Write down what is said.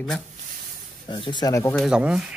Chiếc xe này có cái gióng.